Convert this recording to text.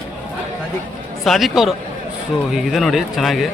ಸಾದಿಕ್ ಅವರು. ಸೊ ಹೀಗಿದೆ ನೋಡಿ, ಚೆನ್ನಾಗಿ.